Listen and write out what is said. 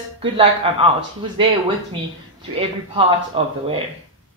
Good luck, I'm out. He was there with me through every part of the way.